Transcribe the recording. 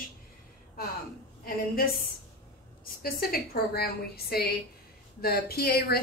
And in this specific program, we say the PA risk.